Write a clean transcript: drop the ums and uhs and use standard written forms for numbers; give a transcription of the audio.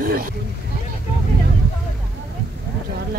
झर्ला।